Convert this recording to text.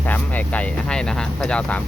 แถมไอ้ไก่ให้นะฮะ ถ้าจะเอาสาม